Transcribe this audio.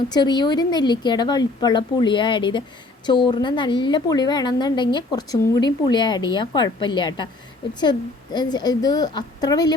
ചെറിയൊരു നെല്ലിക്കയുടെ വലിപ്പമുള്ള പുളി ആഡ് ചെയ്ത്, ചോറിന് നല്ല പുളി വേണമെന്നുണ്ടെങ്കിൽ കുറച്ചും കൂടി പുളി ആഡ് ചെയ്യാം, കുഴപ്പമില്ല കേട്ടോ. ഇത് അത്ര വലിയ.